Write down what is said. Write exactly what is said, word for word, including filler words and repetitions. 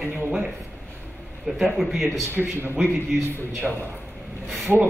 And your left. That that would be a description that we could use for each other. Full of